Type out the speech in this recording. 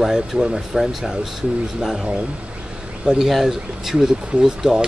Right up to one of my friend's house who's not home, but he has two of the coolest dogs.